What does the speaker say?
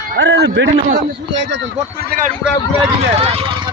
আরে আরে বেডি না।